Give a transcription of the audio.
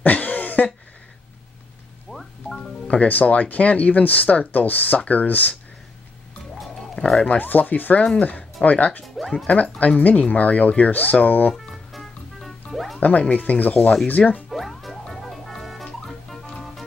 Okay, so I can't even start those suckers. Alright, my fluffy friend. Oh wait, actually, I'm Mini Mario here, so that might make things a whole lot easier.